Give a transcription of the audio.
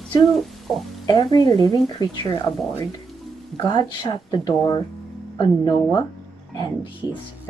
Two of every living creature aboard, God shut the door on Noah and his